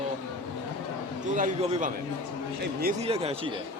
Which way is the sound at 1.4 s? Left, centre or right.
Centre.